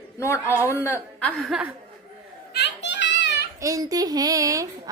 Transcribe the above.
ನೋಡ್ ಅವನ್ನ ಎಂತಿ ಹೇ.